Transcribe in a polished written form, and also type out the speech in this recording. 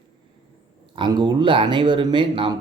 அங்கு உள்ள அனைவருமே நாம்.